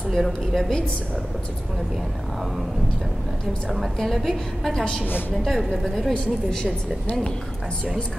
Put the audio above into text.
სასულიერო პირებიც, როგორც ირწმუნებიან თვითონ თემის წარმომადგენლები, მათ აშინებდნენ და ეუბნებოდნენ, რომ ისინი ვერ შეძლებდნენ იქ პანსიონის.